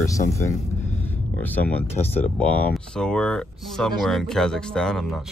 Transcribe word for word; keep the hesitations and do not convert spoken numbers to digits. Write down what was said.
Or something, or someone tested a bomb. So we're somewhere in Kazakhstan, I'm not